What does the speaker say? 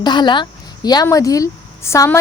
ढाला यामधील सामान्य.